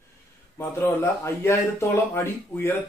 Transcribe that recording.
മാത്രമല്ല 5000-ത്തോളം അടി ഉയരത്തിൽ.